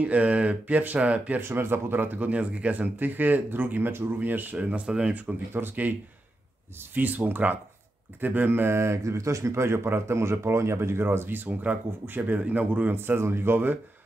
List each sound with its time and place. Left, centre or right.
0.0 s speech: right
1.4 s speech: right
4.6 s speech: right
5.5 s speech: right
6.8 s speech: right
8.7 s speech: right
12.9 s speech: right